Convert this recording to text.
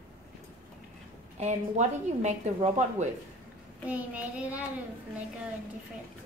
And what did you make the robot with? We made it out of Lego and different.